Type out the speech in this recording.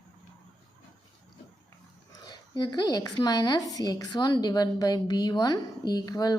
இதுக்கு x minus x1 divide by b1 equal.